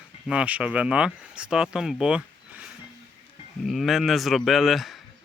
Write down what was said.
Наша вина з татом, бо ми не зробили.